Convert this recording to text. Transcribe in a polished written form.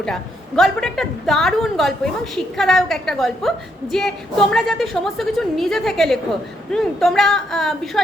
গল্পটা একটা দারুণ গল্প এবং শিক্ষাদায়ক একটা গল্প, যে তোমরা যাতে সমস্ত কিছু নিজে থেকে লেখো। তোমরা বিষয়।